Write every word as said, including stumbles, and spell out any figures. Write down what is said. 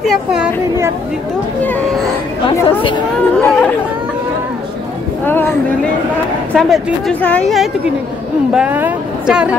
Tiap hari lihat YouTube-nya. Masa sih? Alhamdulillah. Sampai cucu saya itu gini, Mbak, cari.